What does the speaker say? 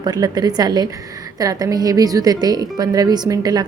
वापरलं तरी चालेल. तर आता मी हे भिजू देते, एक 15-20 मिनटं.